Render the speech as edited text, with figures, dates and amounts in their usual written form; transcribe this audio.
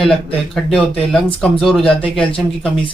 लगते हैं, खड्डे होते हैं, लंग्स कमजोर हो जाते हैं कैल्शियम की कमी से।